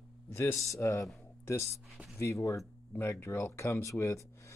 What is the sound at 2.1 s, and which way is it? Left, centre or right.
Speech, left.